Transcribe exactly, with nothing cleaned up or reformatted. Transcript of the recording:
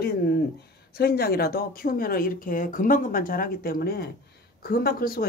어린 선인장이라도 키우면은 이렇게 금방금방 자라기 때문에 금방 클 수가.